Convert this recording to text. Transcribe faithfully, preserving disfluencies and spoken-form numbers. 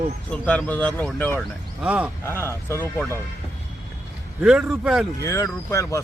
సుల్తాన్ బజార్లో ఉండేవాడిని. ఆ, ఆ, చదువుకోవడం. ఏడు రూపాయలు. ఏడు రూపాయలు.